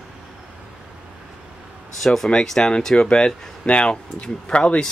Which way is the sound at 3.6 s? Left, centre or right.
Left.